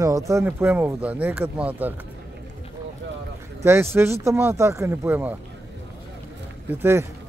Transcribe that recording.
Не поема вода, не е като манатарката. Тя и свежата манатарка не поема. И тъй.